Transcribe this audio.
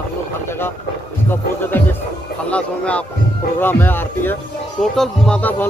हम लोग हर जगह इसका बोल देते हैं कि फलना समय में आप प्रोग्राम है, आरती है, टोटल माता बहन।